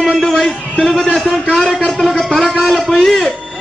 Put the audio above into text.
మంది తెలుగుదేశం కార్యకర్తలకు తలకాయలు పోయి.